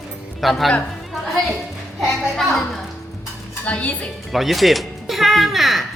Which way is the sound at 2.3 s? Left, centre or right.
Centre.